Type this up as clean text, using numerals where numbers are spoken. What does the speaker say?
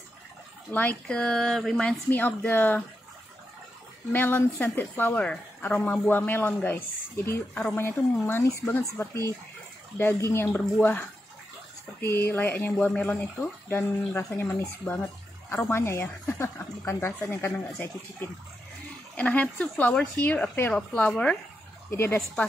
Like reminds me of the melon scented flower, aroma buah melon, guys. Jadi aromanya tuh manis banget seperti daging yang berbuah, seperti layaknya buah melon itu, dan rasanya manis banget aromanya ya, bukan rasanya karena nggak saya cicipin. And I have two flowers here, a pair of flower. Jadi ada sepasang.